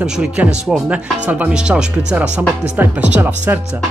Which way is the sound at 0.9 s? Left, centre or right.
Right.